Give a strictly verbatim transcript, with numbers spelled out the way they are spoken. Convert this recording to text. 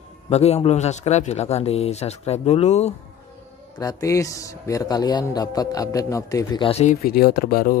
Bagi yang belum subscribe, silahkan di subscribe dulu, gratis, biar kalian dapat update notifikasi video terbaru.